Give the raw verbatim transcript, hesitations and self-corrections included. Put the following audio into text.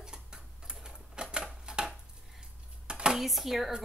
These here are